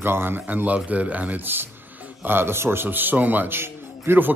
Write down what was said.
Gone and loved it, and it's the source of so much beautiful.